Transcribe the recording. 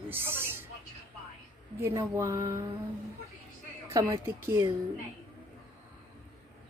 Ginawang kamote.